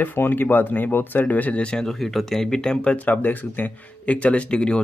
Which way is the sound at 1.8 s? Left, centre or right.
Centre.